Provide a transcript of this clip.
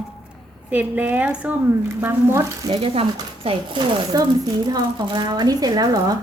เสร็จแล้วส้มบางมด เดี๋ยวจะทำใส่ขั้ว ส้มสีทองของเรา อันนี้เสร็จแล้วเหรอ?